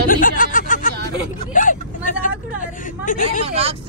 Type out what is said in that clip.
मजाक उड़ा रहे मम्मा। मजाक।